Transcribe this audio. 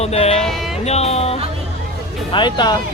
오늘. 안녕. 다 했다.